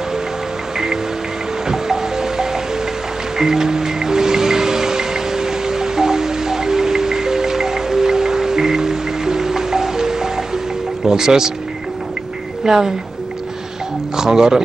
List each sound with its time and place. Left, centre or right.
1.7 s music: centre
11.1 s speech: centre
12.6 s a woman's voice: centre
14.1 s speech: centre